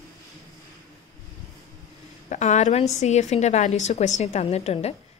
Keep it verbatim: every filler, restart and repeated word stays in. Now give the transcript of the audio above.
R one C എഫിന്റെ values ക്വസ്റ്റിനിൽ തന്നിട്ടുണ്ട്.